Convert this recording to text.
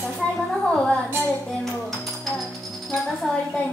最後の方は慣れてもうまた触りたい。